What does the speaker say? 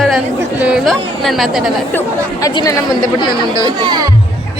ಅಂದ್ಬಿಟ್ಟು ನಾನು ಮಾತಾಡಲ್ಲ. ಅಜ್ಜಿ ನನ್ನ ಮುಂದೆ ಬಿಟ್ಟು ನಾನು ಮುಂದೆ ಹೋಗ್ತೀನಿ.